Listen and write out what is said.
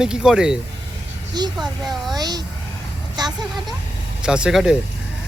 কি করে? কি করবে, ওই চাষে ঘাটে। চাষে ঘাটে।